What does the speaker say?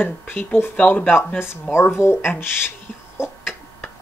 Than people felt about Miss Marvel and She-Hulk.